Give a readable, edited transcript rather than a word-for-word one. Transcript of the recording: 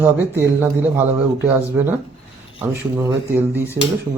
হবে, তেল না দিলে ভালোভাবে উঠে আসবে না। আমি সুন্দরভাবে তেল দিয়েছি বলে সুন্দর।